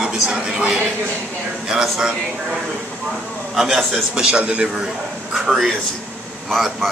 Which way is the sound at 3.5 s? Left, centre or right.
Centre.